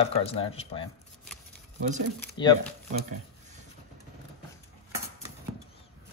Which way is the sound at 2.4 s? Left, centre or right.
Centre.